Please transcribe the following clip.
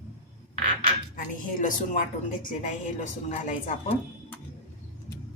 आणि हे लसूण वाटून घेतलेलं आहे, हे लसूण घालायचं आपण.